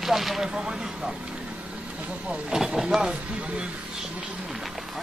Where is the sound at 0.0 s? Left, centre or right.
Centre.